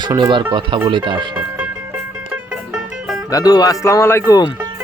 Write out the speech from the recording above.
শুনেবার কথা বলি তার সাথে। দাদু আসসালামু আলাইকুম।